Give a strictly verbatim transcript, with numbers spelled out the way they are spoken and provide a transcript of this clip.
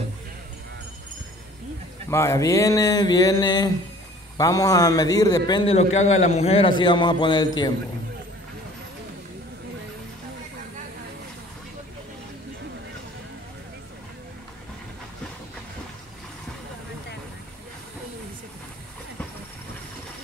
Vaya, viene, viene. Vamos a medir, depende de lo que haga la mujer, así vamos a poner el tiempo.